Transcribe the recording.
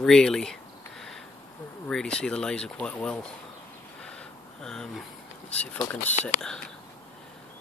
Really, really see the laser quite well. Let's see if I can set.